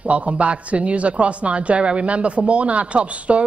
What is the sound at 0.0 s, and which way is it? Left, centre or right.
A man's voice, right.